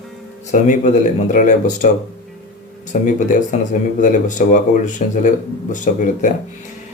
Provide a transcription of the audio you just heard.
ಸಮೀಪದಲ್ಲಿ ಮಂತ್ರಾಲಯ bus stop ಸಮೀಪ, ದೇವಸ್ಥಾನ ಸಮೀಪದಲ್ಲಿ bus stop, walkable ಡಿಸ್ಟೆನ್ಸಲ್ಲೇ bus stop ಇರುತ್ತೆ.